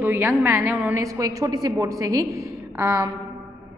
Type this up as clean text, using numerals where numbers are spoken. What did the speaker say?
Young man है, उन्होंने इसको एक छोटी सी बोट से ही।